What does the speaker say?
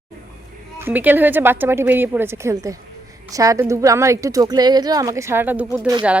বিকেল হয়েছে, বাচ্চা পাটি বেরিয়ে পড়েছে খেলতে। সারাটা দুপুর আমার একটু চোখ লেগে গেছিলো, আমাকে সারাটা দুপুর ধরে জ্বালা।